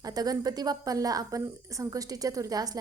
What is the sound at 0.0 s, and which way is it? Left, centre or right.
A woman's voice, right.